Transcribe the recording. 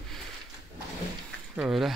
Şöyle.